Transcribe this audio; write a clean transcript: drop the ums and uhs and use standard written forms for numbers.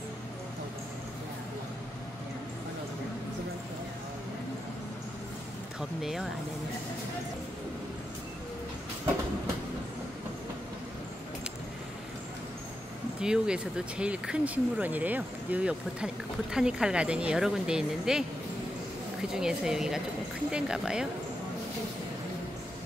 덥네요, 안에는. 뉴욕에서도 제일 큰 식물원이래요. 뉴욕 Botanical Garden이 여러 군데 있는데 그 중에서 여기가 조금 큰 데인가 봐요.